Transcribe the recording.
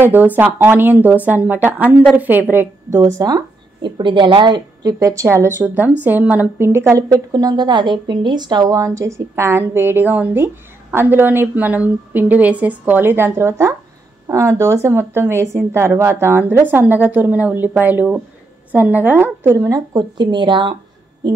Dosa, onion dosa అనమాట, అందరి favourite dosa. ఇప్పుడు ఇది ఎలా ప్రిపేర్ చేయాలో చూద్దాం. సేమ్ మనం పిండి కలిపి పెట్టుకున్నాం కదా, అదే పిండి స్టవ్ ఆన్ చేసి ప్యాన్ వేడిగా ఉంది, అందులోనే మనం పిండి వేసేసుకోవాలి. దాని తర్వాత దోశ మొత్తం వేసిన తర్వాత అందులో సన్నగా తురిమిన ఉల్లిపాయలు, సన్నగా తురిమిన కొత్తిమీర,